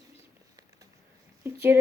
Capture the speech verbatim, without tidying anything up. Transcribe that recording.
Hiç yere.